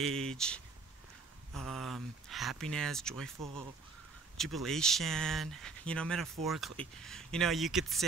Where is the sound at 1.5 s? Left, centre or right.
Centre.